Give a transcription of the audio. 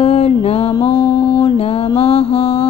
नमो नमः।